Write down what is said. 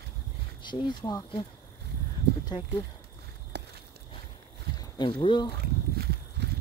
She's walking protected in real.